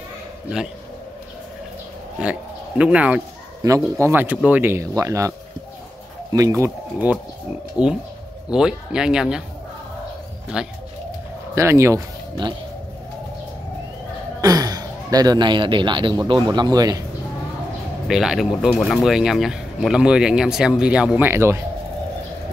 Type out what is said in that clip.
Đấy. Đấy. Lúc nào nó cũng có vài chục đôi để gọi là mình gột gột úm gối nha anh em nhé. Đấy. Rất là nhiều. Đấy. Đây đợt này là để lại được một đôi 150 này. Để lại được một đôi 150 anh em nhé. 150 thì anh em xem video bố mẹ rồi.